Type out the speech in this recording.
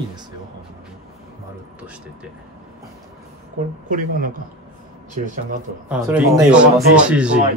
いですよ、ほんまに。まるっとしてて。これがなんか注射の跡だ。それみんな言われます。 BCG。